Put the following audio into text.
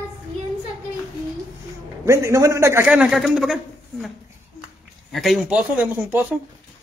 Un sacrificio. Vente, no, bueno, acá, acá, acá, acá, acá. Acá hay un pozo, vemos un pozo.